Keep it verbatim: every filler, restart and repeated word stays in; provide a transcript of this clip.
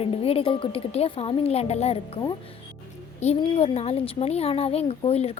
ரெண்டு வீடுகள், குட்டி குட்டியாக ஃபார்மிங் லேண்டெல்லாம் இருக்கும். ஈவினிங் ஒரு நாலஞ்சு மணி ஆனாவே எங்கள் கோயில் இருக்க.